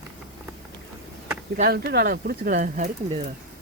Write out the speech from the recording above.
இதுக்கு அதை விட்டு பிடிச்சிக்கடா, அறுக்க முடியாதுடா.